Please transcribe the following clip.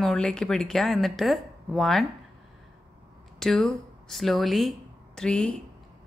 മുകളിലേക്ക് പിടിക്കുക. എന്നിട്ട് 1 2 സ്ലോലി 3.